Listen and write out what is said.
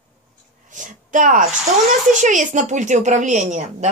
Так, что у нас еще есть на пульте управления?